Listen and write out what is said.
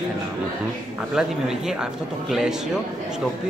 Απλά δημιουργεί αυτό το πλαίσιο στο οποίο